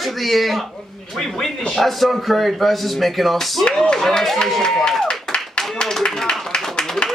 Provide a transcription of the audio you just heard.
Of the year. We win this shit. Aston Creed versus Mykonos.